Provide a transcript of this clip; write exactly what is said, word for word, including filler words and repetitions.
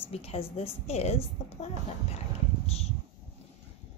because this is the platinum package.